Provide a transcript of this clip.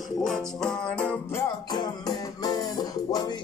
What's fun about commitment? What we